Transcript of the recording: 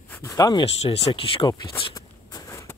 I tam jeszcze jest jakiś kopiec.